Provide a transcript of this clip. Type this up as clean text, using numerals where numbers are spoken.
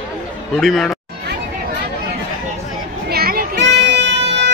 Good madam.